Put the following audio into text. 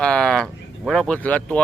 หัวหน้าปูเสือตัว